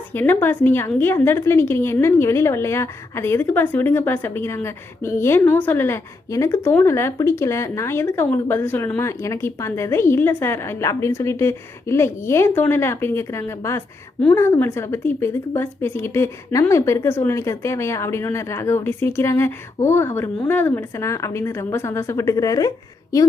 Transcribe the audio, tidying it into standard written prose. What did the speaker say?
என்ன பாஸ் நீங்கள் அங்கேயே அந்த இடத்துல நிற்கிறீங்க, என்ன நீங்கள் வெளியில் வரலையா, அதை எதுக்கு பாஸ், விடுங்க பாஸ் அப்படிங்கிறாங்க. நீ ஏன் நோ சொல்லலை? எனக்கு தோணலை, பிடிக்கல, நான் எதுக்கு அவங்களுக்கு பதில் சொல்லணுமா, எனக்கு இப்போ அந்த இதே இல்லை சார் இல்லை அப்படின்னு சொல்லிட்டு, இல்லை ஏன் தோணலை அப்படின்னு கேட்குறாங்க. பாஸ் மூணாவது மனுஷனை பற்றி இப்போ எதுக்கு பாஸ் பேசிக்கிட்டு, நம்ம இப்போ இருக்க சூழ்நிலைக்கு அது தேவையா அப்படின்னு ராகவ் அப்படி சிரிக்கிறாங்க. ஓ அவர் மூணாவது மனுஷனா அப்படின்னு ரொம்ப சந்தோஷப்பட்டுக்கிறாரு. இவங்க.